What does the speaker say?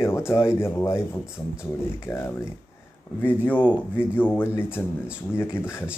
وتا يدير live وتصنتوا ليه كاملين. فيديو هو اللي تن شوية كيدخل.